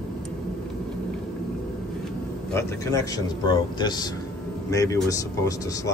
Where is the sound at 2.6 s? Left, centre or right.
Centre.